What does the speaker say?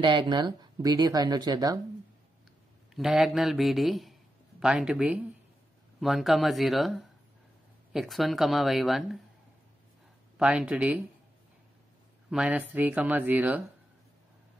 Diagonal BD find out చేద్దాం. Diagonal BD point B 1, 0, x1, y1, point D -3, 0.